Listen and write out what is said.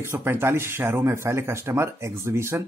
145 शहरों में फैले कस्टमर एग्जीबिशन।